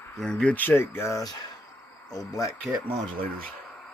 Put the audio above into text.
They're in good shape, guys. Old Blackcat modulators.